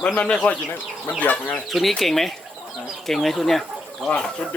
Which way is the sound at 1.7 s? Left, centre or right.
Centre.